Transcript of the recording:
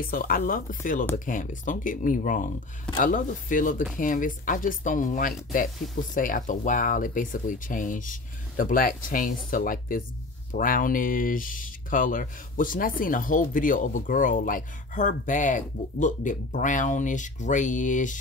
So I love the feel of the canvas. Don't get me wrong. I love the feel of the canvas. I just don't like that people say after a while it basically changed. The black changed to like this brownish color, which I seen a whole video of a girl, like her bag looked at brownish, grayish.